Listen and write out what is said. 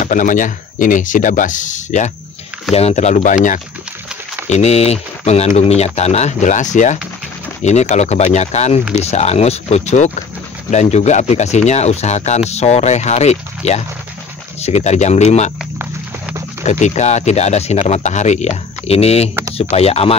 Apa namanya ini, sidabas ya, jangan terlalu banyak. Ini mengandung minyak tanah jelas ya. Ini kalau kebanyakan bisa angus pucuk. Dan juga aplikasinya usahakan sore hari ya, sekitar jam 5 ketika tidak ada sinar matahari ya. Ini supaya aman.